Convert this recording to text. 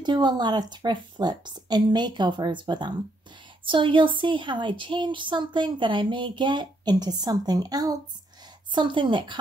Do a lot of thrift flips and makeovers with them. So you'll see how I change something that I may get into something else, something that